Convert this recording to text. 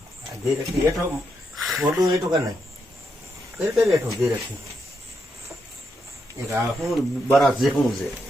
આ ધીરેથી હેઠો મોઢું હેઠું કે નહીં? કઈ કઈ હેઠું ધીરેથી. એક આ શું બરાસ જેવું છે.